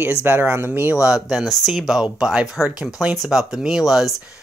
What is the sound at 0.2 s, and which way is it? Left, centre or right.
Speech, right.